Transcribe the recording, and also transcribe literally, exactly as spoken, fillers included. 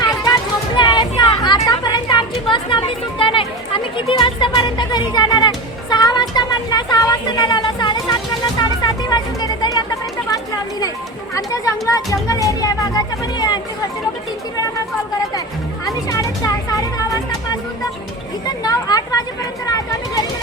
खासदार झोपले आहेत का? आतापर्यंत आमची बस लावली सुद्धा नाही. आम्ही किती वाजतापर्यंत घरी जाणार आहे? सहा वाजता म्हणला, सहा वाजता नाही लावला. साडेसात म्हणला, साडेसातही वाजून गेले, तरी आतापर्यंत बस लावली नाही. आमच्या जंगल जंगल एरिया आहे, वाघाचा पण हे आहे. आमचे घरचे लोक तीन तीन वेळा मला कॉल करत आहे. आम्ही शाळेत साडे दहा वाजतापासून तर इथं नऊ आठ वाजेपर्यंत राहतो. आम्ही घरी.